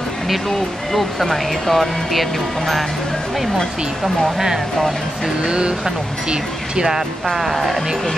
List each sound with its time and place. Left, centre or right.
0.9 s speech: centre
5.4 s speech: right
7.2 s speech: centre